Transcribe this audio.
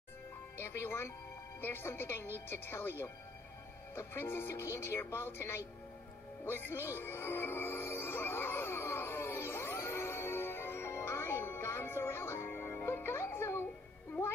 Everyone, there's something I need to tell you. The princess who came to your ball tonight was me. I'm Gonzarella. But Gonzo, why